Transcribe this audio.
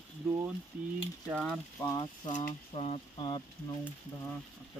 2, 3, 4, 5, 6, 7, 8, 9, 10, 11.